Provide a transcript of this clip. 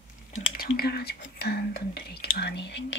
좀 청결하지 못한 분들이 이렇게 많이 생기.